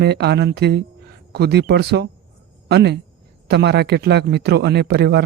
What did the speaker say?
આનંદથી કૂદી પડશો અને તમારા કેટલાક મિત્રો અને પરિવાર.